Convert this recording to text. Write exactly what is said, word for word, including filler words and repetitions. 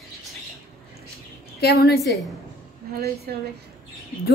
কেমন হয়েছে? ভালো হয়েছে অনেক।